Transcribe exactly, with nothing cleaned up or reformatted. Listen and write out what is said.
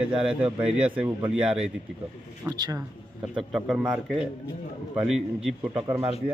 जा रहे थे, बैरिया से वो बलिया आ रही थी पिकअप। अच्छा। तब तक टक्कर मार के पहली जीप को टक्कर मार दिया।